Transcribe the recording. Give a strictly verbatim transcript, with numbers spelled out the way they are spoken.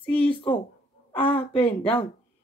Seesaw, up and down.